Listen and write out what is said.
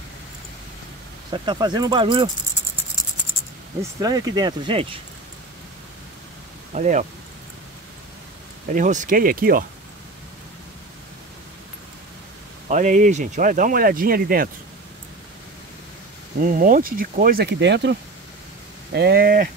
Só que tá fazendo um barulho estranho aqui dentro, gente. Olha aí, ó. Ele rosqueia aqui, ó. Olha aí, gente. Olha, dá uma olhadinha ali dentro. Um monte de coisa aqui dentro.